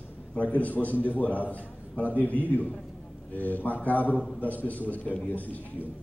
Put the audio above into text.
para que eles fossem devorados, para delírio macabro das pessoas que ali assistiam.